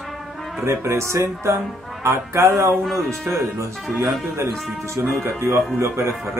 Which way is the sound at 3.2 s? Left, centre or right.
Right.